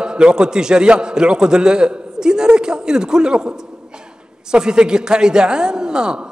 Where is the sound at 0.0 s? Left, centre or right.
Right.